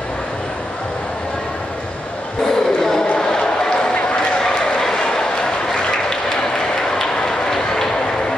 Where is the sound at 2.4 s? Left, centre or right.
Centre.